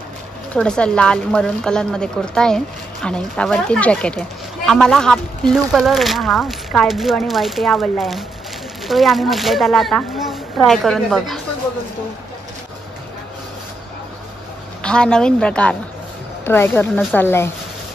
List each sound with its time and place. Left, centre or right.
0.6 s speech: centre
14.8 s a woman's voice: centre